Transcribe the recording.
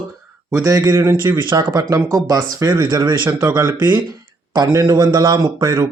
ఉదయగిరి నుంచి విశాఖపట్నంకు bus fair రిజర్వేషన్తో కలిపి 1230.